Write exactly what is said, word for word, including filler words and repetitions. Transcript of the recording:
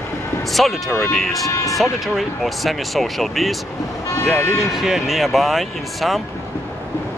Solitary bees, solitary or semi-social bees, they are living here nearby in some.